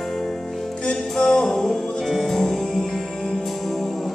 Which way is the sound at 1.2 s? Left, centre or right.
Left.